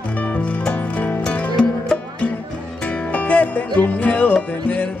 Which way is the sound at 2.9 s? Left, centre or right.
Left.